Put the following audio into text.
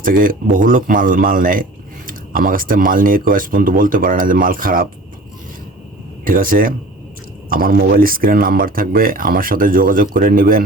থেকে বহু লোক মাল নেয়। আমার কাছ থেকে মাল নিয়ে কেউ আজ পর্যন্ত বলতে পারে না যে মাল খারাপ। ঠিক আছে, আমার মোবাইল স্ক্রিনের নাম্বার থাকবে, আমার সাথে যোগাযোগ করে নেবেন।